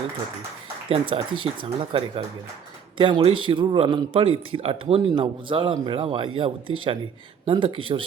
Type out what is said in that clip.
होते. त्यांचा अतिशय चांगला कार्यकाळ गेला. त्यामुळे शिरूर अनंतपाळ येथील आठवणींना उजाळा मिळावा या उद्देशाने नंदकिशोर.